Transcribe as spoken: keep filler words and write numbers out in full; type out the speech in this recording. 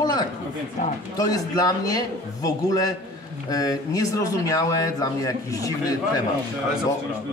Polaków. To jest dla mnie w ogóle e, niezrozumiałe, dla mnie jakiś dziwny temat. Bo